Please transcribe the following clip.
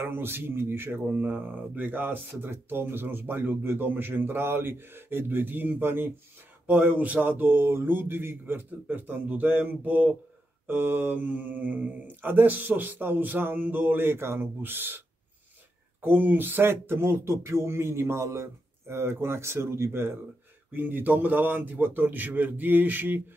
Erano simili, cioè con due casse, tre tom, se non sbaglio, due tom centrali e due timpani. Poi ho usato Ludwig per tanto tempo. Adesso sta usando le Canopus con un set molto più minimal, con Axel Rudi Pell. Quindi tom davanti 14x10.